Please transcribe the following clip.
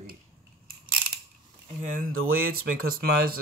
And the way it's been customized